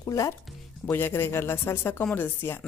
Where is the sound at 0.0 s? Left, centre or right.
Centre.